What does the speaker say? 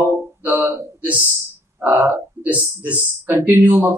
this continuum of